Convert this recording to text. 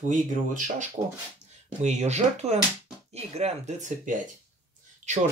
Выигрывают шашку. Мы ее жертвуем и играем dc5. Черные.